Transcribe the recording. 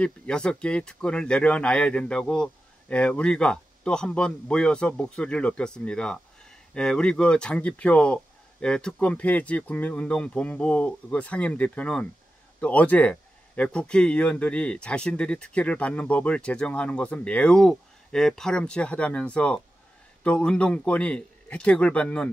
6개의 특권을 내려놔야 된다고 우리가 또 한번 모여서 목소리를 높였습니다. 우리 그 장기표 특권 폐지 국민운동본부 그 상임대표는 또 어제 국회의원들이 자신들이 특혜를 받는 법을 제정하는 것은 매우 파렴치하다면서 또 운동권이 혜택을 받는